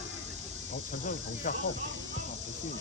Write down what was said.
전체적으로 덩치가 커. 대신.